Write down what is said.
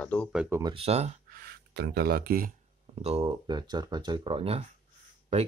Baik pemirsa, kita lanjutkan lagi untuk belajar baca Iqra-nya. Baik.